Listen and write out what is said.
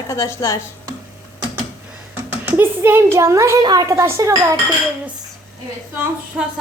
Arkadaşlar. Biz sizi hem canlar hem arkadaşlar olarak görüyoruz. Evet, soğan.